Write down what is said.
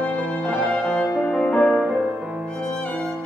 (no speech)